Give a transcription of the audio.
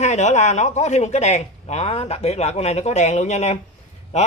Hai nữa là nó có thêm một cái đèn. Đó, đặc biệt là con này nó có đèn luôn nha anh em. Đó.